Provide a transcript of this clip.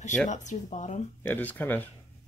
Push them up through the bottom. Yeah, just kind of.